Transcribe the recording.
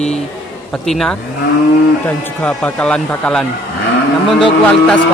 betina dan juga bakalan-bakalan. Namun untuk kualitas